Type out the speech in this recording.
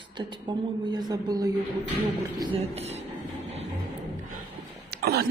Кстати, по-моему, я забыла йогурт взять. Ладно.